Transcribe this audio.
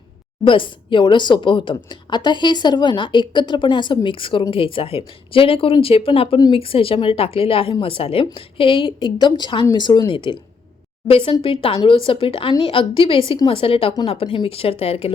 बस, एवढं सोपं होतं. आता हे सर्व ना एकत्रपणे असं मिक्स करून घ्यायचं आहे, जेणेकरून जे पण आपण मिक्स ह्याच्यामध्ये टाकलेले आहे मसाले, हे एकदम छान मिसळून येतील. बेसन पीठ, तांदूळाचं पीठ आणि अगदी बेसिक मसाले टाकून आपण हे मिक्सचर तयार केलं.